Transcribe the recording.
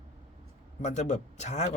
มันจะแบบช้ากว่า